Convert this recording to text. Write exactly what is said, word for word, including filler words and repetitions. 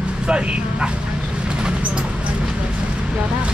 鳝鱼来。有的。